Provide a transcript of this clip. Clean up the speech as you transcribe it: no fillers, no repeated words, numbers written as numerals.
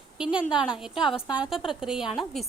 പിന്നെന്താണ്? ഏറ്റവും അവസാനത്തെ പ്രക്രിയയാണ്.